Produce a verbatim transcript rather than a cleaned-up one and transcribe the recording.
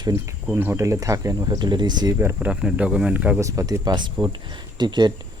কোন হোটেলে থাকেন, ওই হোটেলের রিসিভ, এরপর আপনার ডকুমেন্ট, কাগজপাতি, পাসপোর্ট, টিকিট।